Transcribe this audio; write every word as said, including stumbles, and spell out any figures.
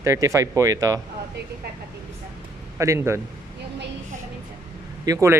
thirty-five po ito. Oh, thirty-five pati isa. Alin doon? Yung may salamin, sir. Yung kulay.